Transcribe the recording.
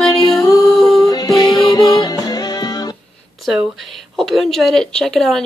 And you, baby. So, hope you enjoyed it. Check it out on